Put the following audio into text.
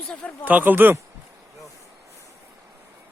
Takıldım.